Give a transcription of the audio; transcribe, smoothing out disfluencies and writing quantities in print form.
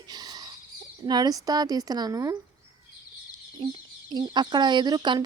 నడుస్తా తీస్తున్నాను. అక్కడ ఎదురు.